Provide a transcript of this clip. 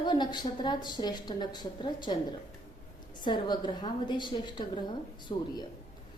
नक्षत्रात श्रेष्ठ नक्षत्र चंद्र. सर्व ग्रहामध्ये श्रेष्ठ ग्रह सूर्य.